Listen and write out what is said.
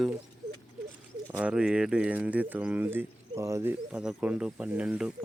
6, 7, 8, 9, 10, 11, 12.